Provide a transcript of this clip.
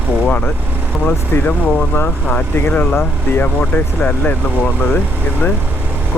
പോവാണ്. നമ്മൾ സ്ഥിരം പോകുന്ന ആറ്റിങ്ങലുള്ള ദിയ മോട്ടേഴ്സിലല്ല ഇന്ന് പോകുന്നത്. ഇന്ന്.